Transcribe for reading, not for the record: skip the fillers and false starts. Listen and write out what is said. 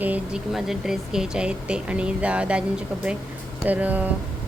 जे की माझे ड्रेस घ्यायचे आहेत ते आणि दाजींचे कपडे. तर.